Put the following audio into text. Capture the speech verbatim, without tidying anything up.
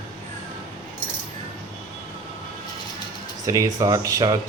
Shri సాక్షాత్.